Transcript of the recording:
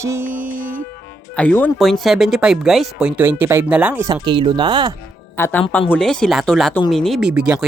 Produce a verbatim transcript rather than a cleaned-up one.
Ayun, zero point seven five guys, zero point two five na lang, isang kilo na. At ang panghuli, si Lato-Latong Mini, bibigyan ko.